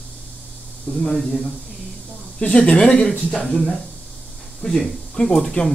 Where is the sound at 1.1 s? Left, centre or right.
Centre.